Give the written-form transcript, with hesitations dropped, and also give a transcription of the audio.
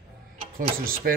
Close to the spin.